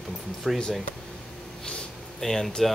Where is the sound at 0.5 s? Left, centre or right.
Centre.